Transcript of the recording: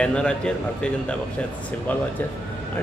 बॅनराचेर, भारतीय जनता पक्षाच्या सिंबॉलाचेर.